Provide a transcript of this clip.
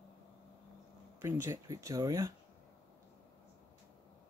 Princess Victoria.